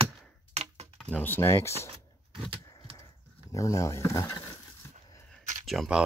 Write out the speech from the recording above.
No snakes. Never know, you know. Jump out.